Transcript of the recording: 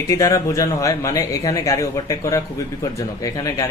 এটি দ্বারা বোঝানো হয় মানে এখানে গাড়ি ওভারটেক করা খুবই বিপজ্জনক, এখানে গাড়ি।